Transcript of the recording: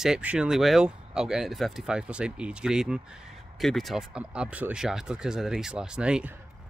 Exceptionally well, I'll get in at the 55% age grading. Could be tough. I'm absolutely shattered because of the race last night.